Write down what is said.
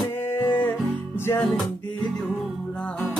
ज्यानै दिदिउँला।